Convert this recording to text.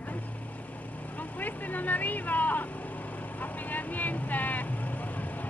Con queste non arrivo a finire niente.